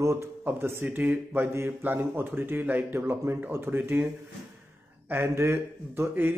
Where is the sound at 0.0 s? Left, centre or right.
Right.